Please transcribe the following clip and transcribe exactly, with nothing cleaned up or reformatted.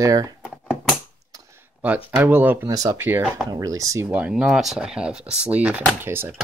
There. But I will open this up here. I don't really see why not. I have a sleeve in case I pull.